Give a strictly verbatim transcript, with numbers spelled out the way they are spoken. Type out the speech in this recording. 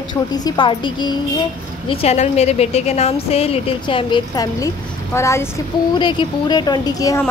छोटी सी पार्टी की है। ये चैनल मेरे बेटे के नाम से है, little champ eight family, और आज इसके पूरे के पूरे ट्वेंटी के हम।